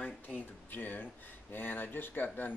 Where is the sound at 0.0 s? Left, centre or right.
Left.